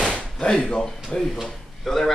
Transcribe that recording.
There you go. There you go. Throw that right.